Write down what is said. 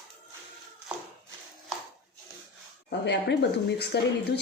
હવે આપણે બધું મિક્સ કરી લીધું.